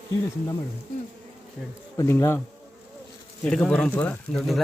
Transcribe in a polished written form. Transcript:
கீழே சிந்தாமல் எடுக்கும். பார்த்தீங்களா, எடுக்க போகிறோம் இப்போ. இந்த பார்த்தீங்களா?